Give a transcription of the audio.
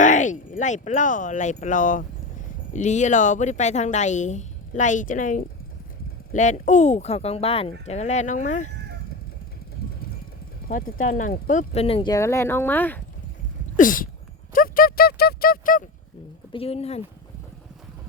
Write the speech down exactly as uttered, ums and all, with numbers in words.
ยไล่ปลอไล่ปลอ ลีรอบ่ได้ไปทางใด ไล่จังได๋ แล่นอู้เข้ากลางบ้านจะก็แล่นออกมา พอเจ้านั่งปุ๊บเป็นหนึ่งจะก็แล่นออกมา จุ๊บจุ๊บจุ๊บจุ๊บจุ๊บจุ๊บอืมก็ไปยืนหัน